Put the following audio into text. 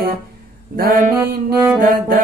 धा नी नी धा।